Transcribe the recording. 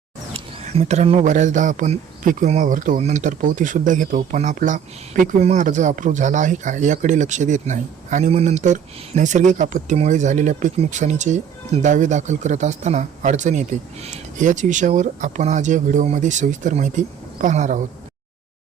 मित्रांनो, बऱ्याचदा आपण पीक विमा भरतो, नंतर पावतीसुद्धा घेतो, पण आपला पीक विमा अर्ज अप्रूव्ह झाला आहे का याकडे लक्ष देत नाही आणि मग नंतर नैसर्गिक आपत्तीमुळे झालेल्या पीक नुकसानीचे दावे दाखल करत असताना अडचण येते. याच विषयावर आपण आज या व्हिडिओमध्ये सविस्तर माहिती पाहणार आहोत.